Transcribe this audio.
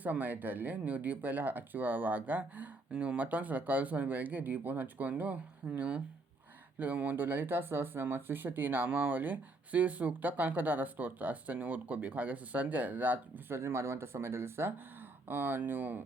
ಸಮಯದಲ್ಲಿ ನೀವು ದೀಪ ಎಲ್ಲ ಹಚ್ಚುವಾಗ ನೀವು ಮತ್ತೊಂದು ಸಲ ಕಳಸವನ್ನು ಬೆಳಗ್ಗೆ ದೀಪವನ್ನು ಹಚ್ಕೊಂಡು ನೀವು ಒಂದು ಲಲಿತಾ ಸಹಸ್ರನಾಮ, ತ್ರಿಶತಿ ನಾಮಾವಳಿ, ಶ್ರೀ ಸೂಕ್ತ, ಕನಕಧಾರ ಸ್ತೋತ್ರ ಅಷ್ಟನ್ನು ಓದ್ಕೋಬೇಕು. ಹಾಗೆ ಸಂಜೆ ರಾತ್ರಿ ವಿಸರ್ಜನೆ ಮಾಡುವಂಥ ಸಮಯದಲ್ಲಿ ಸಹ ನೀವು.